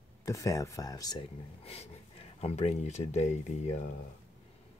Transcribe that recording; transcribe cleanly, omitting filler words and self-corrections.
The Fab Five segment. I'm bringing you today the